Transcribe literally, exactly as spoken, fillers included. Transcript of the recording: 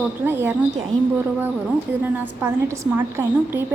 டோட்டலாக இரநூத்தி ஐம்பது ரூபா வரும். இதில் நான் பதினெட்டு ஸ்மார்ட் காயினும் ப்ரீபெய்ட்.